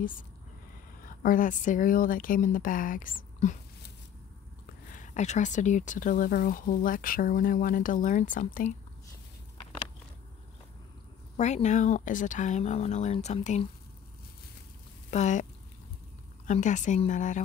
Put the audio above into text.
Or that cereal that came in the bags. I trusted you to deliver a whole lecture when I wanted to learn something. Right now is a time I want to learn something. But I'm guessing that I don't.